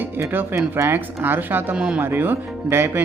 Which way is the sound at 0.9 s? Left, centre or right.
Right.